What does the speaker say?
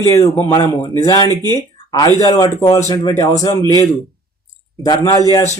లేదు. మనము నిజానికి ఆయుధాలు పట్టుకోవాల్సినటువంటి అవసరం లేదు, ధర్నాలు చేయాల్సిన.